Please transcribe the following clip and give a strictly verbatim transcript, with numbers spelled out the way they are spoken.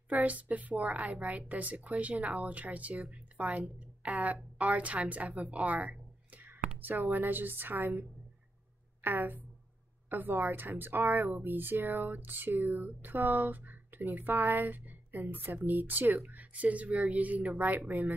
First, before I write this equation, I will try to find r times f of r. So when I just time f of r times r, it will be zero, two, twelve, twenty-five, and seventy-two, since we are using the right Riemann.